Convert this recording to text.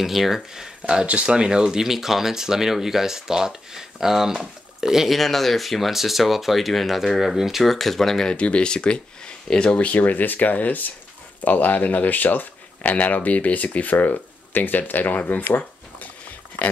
Here, just let me know, leave me comments, let me know what you guys thought. In another few months or so, I'll probably do another room tour, because what I'm going to do basically is over here where this guy is, I'll add another shelf, and that'll be basically for things that I don't have room for. And